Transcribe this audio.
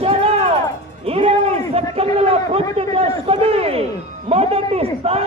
20 సెకండ్ల పూర్తి చేసుకుని మొదటి స్థానం.